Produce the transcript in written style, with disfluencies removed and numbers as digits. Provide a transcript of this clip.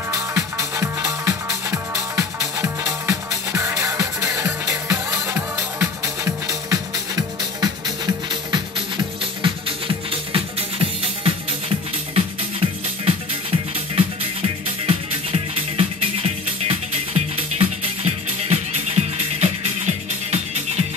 (no speech)